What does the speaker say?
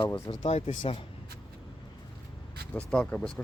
Звертайтеся. Доставка безкоштовна.